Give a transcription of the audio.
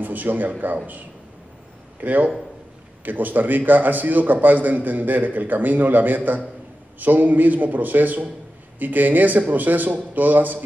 Confusión y al caos. Creo que Costa Rica ha sido capaz de entender que el camino y la meta son un mismo proceso y que en ese proceso todas